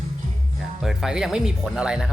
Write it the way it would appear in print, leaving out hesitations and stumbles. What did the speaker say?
นะเปิดไฟก็ยังไม่มีผลอะไรนะครับ